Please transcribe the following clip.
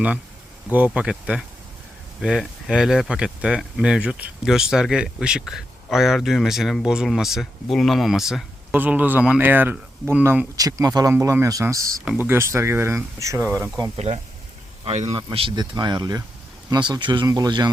Go pakette ve HL pakette mevcut. Gösterge ışık ayar düğmesinin bozulması, bulunamaması. Bozulduğu zaman eğer bundan çıkma falan bulamıyorsanız bu göstergelerin şuraların komple aydınlatma şiddetini ayarlıyor. Nasıl çözüm bulacağınızı